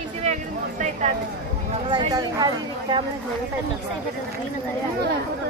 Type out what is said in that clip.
ఇంటి దగ్గర ముద్ద అవుతుంది.